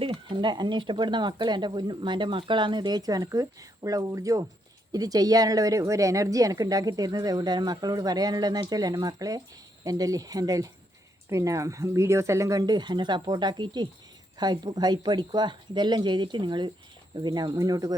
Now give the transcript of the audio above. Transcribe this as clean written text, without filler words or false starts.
എന്നെ ഇഷ്ടപ്പെടുന്ന മക്കൾ എന്റെ മക്കളാണ് തേച്ചു എനിക്ക് ഉള്ള ഊർജ്ജവും ഇത് ചെയ്യാനുള്ള ഒരു എനർജി എനിക്ക് ഉണ്ടാക്കി തരുന്നത്. അതുകൊണ്ട് എന്റെ മക്കളോട് പറയാനുള്ളതെന്ന് വെച്ചാൽ, എന്റെ മക്കളെ എന്റെ പിന്നെ വീഡിയോസെല്ലാം കണ്ട് എന്നെ സപ്പോർട്ടാക്കിയിട്ട് ഹൈപ്പടിക്കുക, ഇതെല്ലാം ചെയ്തിട്ട് നിങ്ങൾ പിന്നെ മുന്നോട്ട്.